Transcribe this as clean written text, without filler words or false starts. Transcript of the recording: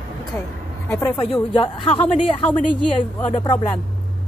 Okay, I pray for you. How many year the problem?